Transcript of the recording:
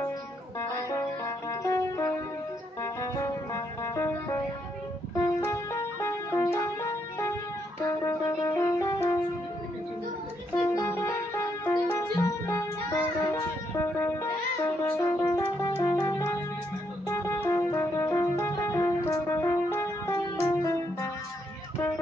(no speech)